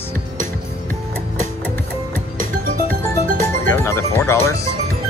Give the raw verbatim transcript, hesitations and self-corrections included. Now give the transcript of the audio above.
There we go, another four dollars.